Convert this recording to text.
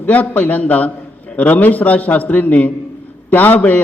सगळ्यात पहिल्यांदा रमेश राज शास्त्रींनी त्यावेळेला.